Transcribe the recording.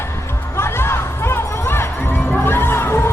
Walang uuwi!